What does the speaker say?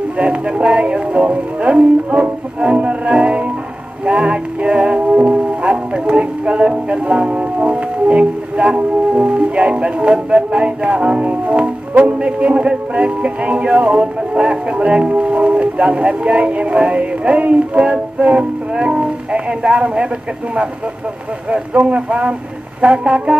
30 rijen stonden op een rij. Kaatje had verschrikkelijk het lang. Ik dacht, jij bent bij de hand. Kom ik in gesprek en je hoort mijn spraakgebrek, dan heb jij in mij geen trek. En daarom heb ik het toen maar gezongen van K, K, K.